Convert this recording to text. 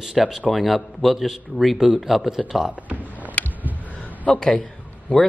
Steps going up, we'll just reboot up at the top. Okay, we're